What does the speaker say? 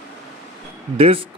This